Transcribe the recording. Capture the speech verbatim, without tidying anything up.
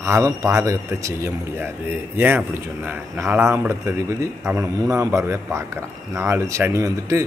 அவன் பாதகத்தை செய்ய முடியாது. ஏன் அப்படின்னு சொன்னால், நாலாம் இடத்ததிபதி அவனை மூணாம் பார்வையாக பார்க்குறான். நாலு சனி வந்துட்டு.